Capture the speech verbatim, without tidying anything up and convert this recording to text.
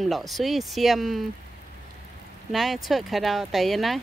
Lọ suy xiêm nai chuột khai đào tại nai.